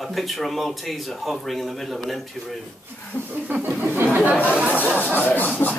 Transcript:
I picture a Malteser hovering in the middle of an empty room.